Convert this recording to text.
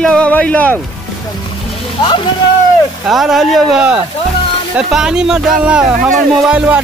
लाओ भाई लाओ, आ रहलियो। पानी में डालना हमर मोबाइल।